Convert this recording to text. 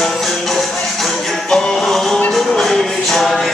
Get on the way, Johnny.